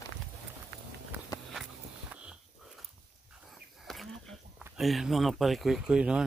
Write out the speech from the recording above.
Ayan mga parikoy-koy, no?